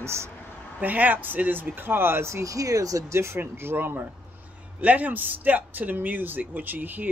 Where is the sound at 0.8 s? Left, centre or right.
Right.